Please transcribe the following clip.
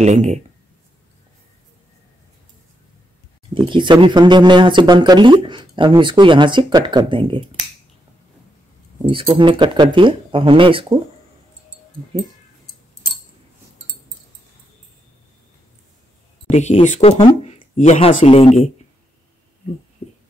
लेंगे। देखिए सभी फंदे हमने यहाँ से बंद कर लिए। अब हम इसको यहाँ से कट कर देंगे। इसको हमने कट कर दिया। अब हमें इसको देखिए इसको हम यहाँ से लेंगे।